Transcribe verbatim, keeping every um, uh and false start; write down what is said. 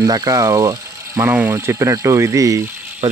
ఇందాక మనం చెప్పినట్టు ఇది.